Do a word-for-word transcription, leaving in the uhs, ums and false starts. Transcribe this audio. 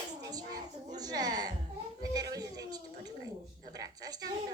Jesteśmy w górze. Będę robić zdjęcie, to poczekaj. Dobra, coś tam.